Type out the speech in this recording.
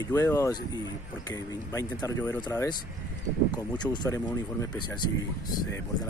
Llueva y porque va a intentar llover otra vez. Con mucho gusto haremos un informe especial si se desborda.